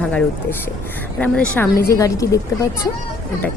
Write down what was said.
ভাঙার উদ্দেশ্যে। আর আমাদের সামনে যে গাড়িটি দেখতে পাচ্ছ ওটা।